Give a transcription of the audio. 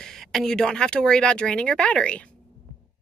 And you don't have to worry about draining your battery.